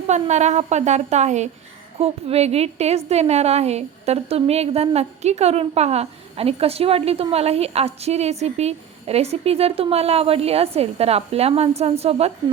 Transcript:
बनणारा हा पदार्थ आहे, खूप वेगळी टेस्ट देणार आहे. तर तुम्ही एकदा नक्की करून पहा. आणि कशी वाटली तुम्हाला ही आजची रेसिपी? रेसिपी जर तुम्हाला आवडली असेल तर आपल्या माणसांसोबत.